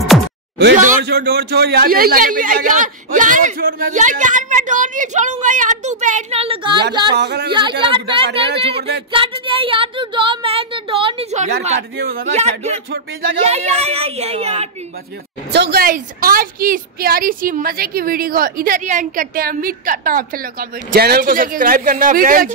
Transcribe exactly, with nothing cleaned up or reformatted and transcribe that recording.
ओए डोर छोड़, डोर छोड़ यार, यार यार यार यार यार यार मैं डोर नहीं छोड़ूंगा यार, तू बैठ ना लगा यार, पागल है यार यार, मैं छोड़ दे, कट दे यार तू डोर, मैं डोर नहीं छोड़ूंगा यार, काट दिए वो ज्यादा, डोर छोड़, पेच लगा यार यार यार यार। सो गाइस आज की इस प्यारी सी मजे की वीडियो को इधर ही एंड करते हैं। उम्मीद करता हूं आप सब लोगों का वीडियो चैनल को सब्सक्राइब करना।